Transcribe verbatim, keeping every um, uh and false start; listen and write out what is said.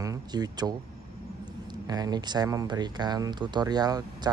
Yuco. Nah, ini saya memberikan tutorial.